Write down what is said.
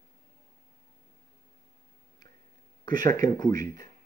Que chacun cogite.